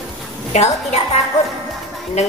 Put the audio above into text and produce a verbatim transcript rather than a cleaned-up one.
Daud tidak takut.